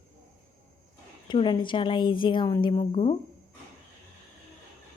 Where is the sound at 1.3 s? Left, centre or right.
Centre.